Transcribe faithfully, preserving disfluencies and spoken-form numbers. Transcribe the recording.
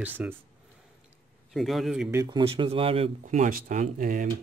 Şimdi gördüğünüz gibi bir kumaşımız var ve bu kumaştan e,